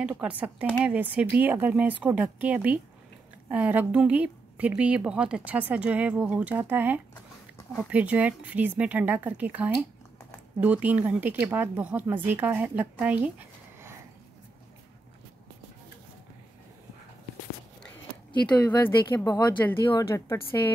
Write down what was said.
तो कर सकते हैं। वैसे भी अगर मैं इसको ढक के अभी रख दूँगी फिर भी ये बहुत अच्छा सा जो है वो हो जाता है। और फिर जो है फ्रीज़ में ठंडा करके खाएं 2-3 घंटे के बाद, बहुत मज़े का है लगता है ये। जी तो व्यूअर्स देखिए बहुत जल्दी और झटपट से।